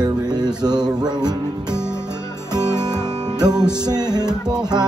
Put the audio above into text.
There is a road, no simple